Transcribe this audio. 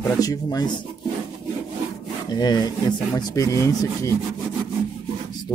Mas essa é uma experiência que estou.